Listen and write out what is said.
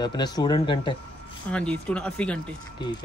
अपने स्टूडेंट घंटे? हाँ जी, स्टूडेंट 80 घंटे। ठीक।